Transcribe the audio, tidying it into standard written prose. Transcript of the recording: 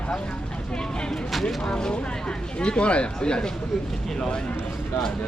อันนี้ตัวอะไรอ่ะตัวใหญ่ ที่ร้อย ได้